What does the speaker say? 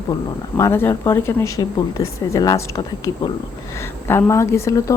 বললো না? মারা যাওয়ার পরে কেন সে বলতেছে যে লাস্ট কথা কি বললো? তার মা গেছিল তো।